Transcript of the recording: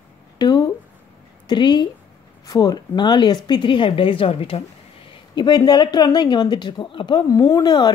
2 3 4 4 sp3 hybridised orbital. இப்போ இந்த electron தான் இங்கே வந்துட்டுருக்கும். அப்போ 3.